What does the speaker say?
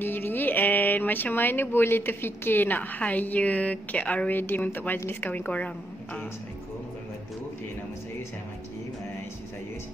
Diri and macam mana boleh terfikir nak hire KR Wedding untuk majlis kahwin korang? Okay, Assalamualaikum warahmatullahi wabarakatuh. Okay, nama saya Sam Hakim, isteri saya.